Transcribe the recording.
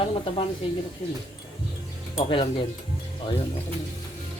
Ano mataba na si Angel Locsin eh. Okay lang din. O yun, okay lang.